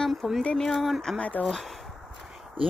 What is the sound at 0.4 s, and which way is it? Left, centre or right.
Speech, centre.